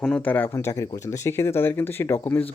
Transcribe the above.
তারা এখন চাকরি করছেন। তো সেক্ষেত্রে তাদের কিন্তু সেই ডকুমেন্টস।